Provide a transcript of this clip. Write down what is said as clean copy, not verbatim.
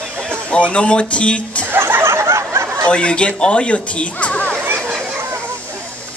Or no more teeth, or you get all your teeth.